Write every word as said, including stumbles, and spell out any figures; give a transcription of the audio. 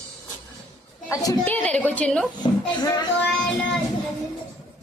आज छुट्टी है तेरे को चिन्नू?